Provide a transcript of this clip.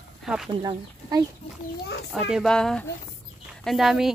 Hapon lang. Ay! O, diba? Ang dami.